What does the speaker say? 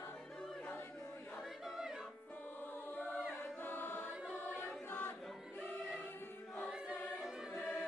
Hallelujah, hallelujah, hallelujah. For the Lord God omnipotent.